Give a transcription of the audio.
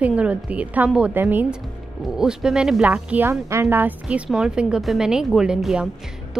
Finger होती है, thumb होता है मीन्स, उस पर मैंने ब्लैक किया एंड लास्ट की स्मॉल फिंगर पे मैंने गोल्डन किया। तो।